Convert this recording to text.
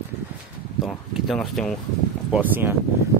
Então, aqui nós temos uma pocinha.